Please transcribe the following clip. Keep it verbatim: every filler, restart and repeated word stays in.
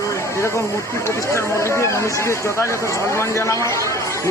এরকম মূর্তি প্রতিষ্ঠার মধ্যে দিয়ে মনীষীদের যথাযথ সম্মান জানানো।